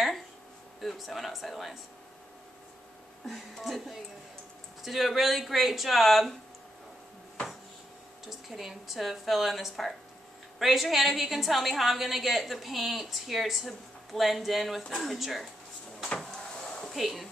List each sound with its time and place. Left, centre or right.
0.7 s a woman's voice: centre
3.3 s a woman's voice: centre
8.3 s a woman's voice: centre
14.8 s speech: centre
15.1 s a woman's voice: centre
16.2 s a sound: centre
16.9 s a woman's voice: centre